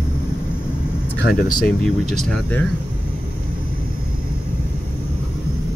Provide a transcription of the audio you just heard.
It's kind of the same view we just had there.